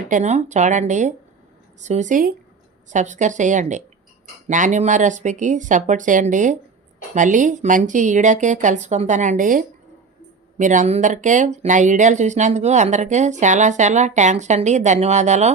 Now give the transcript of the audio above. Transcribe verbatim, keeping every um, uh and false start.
పెట్టాను, చూడండి. చూసి సబ్స్క్రైబ్ చేయండి. నానిమ్మ రెసిపీకి సపోర్ట్ చేయండి. మళ్ళీ మంచి వీడియోకే కలుసుకుంటానండి. మీరందరికీ నా వీడియోలు చూసినందుకు అందరికీ చాలా చాలా thanks అండి. ధన్యవాదాలు.